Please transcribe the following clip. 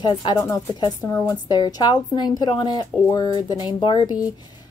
Because I don't know if the customer wants their child's name put on it or the name Barbie.